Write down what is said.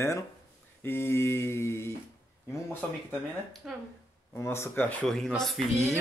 E vamos mostrar o Mickey também, né? O nosso cachorrinho, nosso filhinho.